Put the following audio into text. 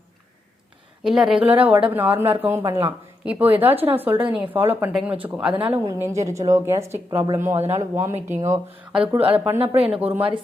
இல்லை ரெகுலராக உடம்பு நார்மலாக இருக்கவங்க பண்ணலாம். இப்போ ஏதாச்சும் நான் சொல்கிறத நீங்கள் ஃபாலோ பண்ணுறீங்கன்னு வச்சுக்கோங்க, அதனால் உங்களுக்கு நெஞ்செரிச்சலோ, கேஸ்ட்ரிக் ப்ராப்ளமோ, அதனால் வாமிட்டிங்கோ, அதை பண்ணப்பறம் எனக்கு ஒரு மாதிரி.